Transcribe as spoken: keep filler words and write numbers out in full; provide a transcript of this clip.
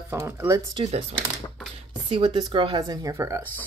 Phone. Let's do this one. See what this girl has in here for us.